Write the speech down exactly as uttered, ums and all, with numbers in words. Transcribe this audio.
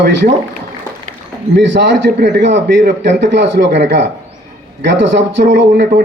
విషయం మీ సార్ చెప్పినట్టుగా మీరు టెన్త్ క్లాస్లో కనుక గత సంవత్సరంలో ఉన్నటువంటి.